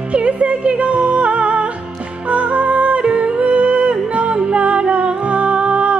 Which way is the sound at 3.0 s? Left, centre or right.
Right.